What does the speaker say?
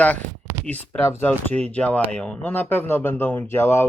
I sprawdzał, czy działają. No na pewno będą działały.